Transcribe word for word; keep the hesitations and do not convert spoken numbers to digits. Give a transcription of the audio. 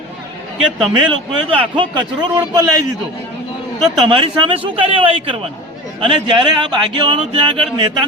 કે તમે લોકોએ તો આખો કચરો રોડ પર લાવી દીધો, તો તમારી સામે શું કાર્યવાહી કરવાની? અને જ્યારે આ આગેવાનો ત્યાં આગળ નેતા.